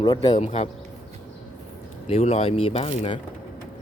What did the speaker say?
รถเดิมครับ ริ้วรอยมีบ้างนะ